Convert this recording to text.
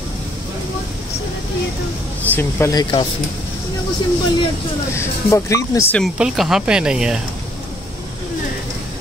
Simple है काफ़ी। मेरे को सिंपल ही अच्छा लगता है। बकरीद में सिंपल कहाँ पहना ही है?